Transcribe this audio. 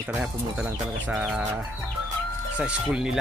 Talaga pumunta lang talaga sa school nila.